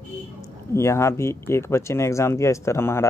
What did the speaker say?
यहाँ भी एक बच्चे ने एग्ज़ाम दिया। इस तरह महाराष्ट्र।